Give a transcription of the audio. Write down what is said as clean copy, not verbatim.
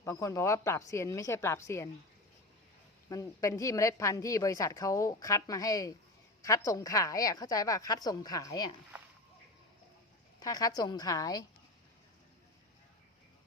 บางคนบอกว่าปราบเซียนไม่ใช่ปราบเซียน มันเป็นที่เมล็ดพันธุ์ที่บริษัทเขาคัดมาให้คัดส่งขายอ่ะ เข้าใจป่ะคัดส่งขายอ่ะ ถ้าคัดส่งขาย